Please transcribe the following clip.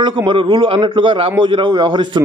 మరో రూలు అన్నట్లుగా రామోజీరావు వ్యవహరిస్తున్నారు.